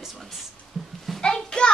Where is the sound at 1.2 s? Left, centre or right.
Left.